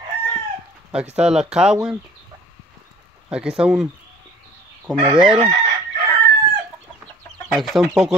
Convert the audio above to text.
Aquí está la Cawen. Aquí está un comedero. Aquí está un poco.